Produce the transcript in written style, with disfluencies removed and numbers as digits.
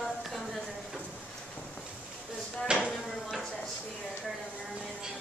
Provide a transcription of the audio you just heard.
Come hither. Dost thou remember once at sea I heard a mermaid on a